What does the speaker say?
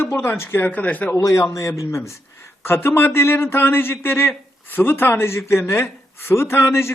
Buradan çıkıyor arkadaşlar olayı anlayabilmemiz. Katı maddelerin tanecikleri sıvı taneciklerine, sıvı tanecikleri